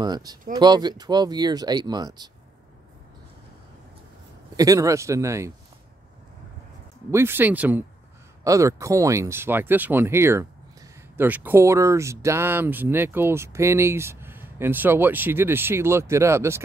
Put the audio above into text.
Months. 12 years, 8 months. Interesting name. We've seen some other coins like this one here. There's quarters, dimes, nickels, pennies. And so what she did is she looked it up. This